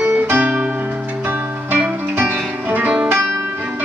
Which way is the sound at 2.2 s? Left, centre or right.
Right.